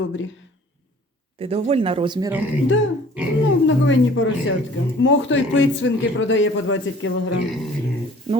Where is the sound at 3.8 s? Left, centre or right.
Left.